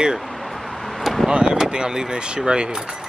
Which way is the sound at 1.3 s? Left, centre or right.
Right.